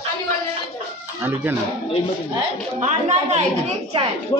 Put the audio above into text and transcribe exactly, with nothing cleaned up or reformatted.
हाँ, लीजिए ना। हाँ, नहीं नहीं, ठीक छै।